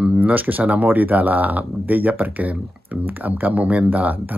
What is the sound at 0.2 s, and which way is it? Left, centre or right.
Speech, right.